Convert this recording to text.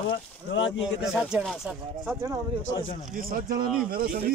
दो आदमी कितने? सात जना, सात। सात जना। ये सात जना नहीं, मेरा।